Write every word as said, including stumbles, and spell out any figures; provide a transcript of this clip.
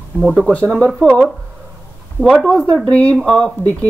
Move to question number four. What was the dream of Dicky?